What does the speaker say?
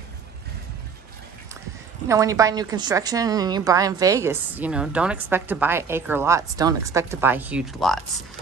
You know, when you buy new construction and you buy in Vegas, you know, don't expect to buy acre lots. Don't expect to buy huge lots.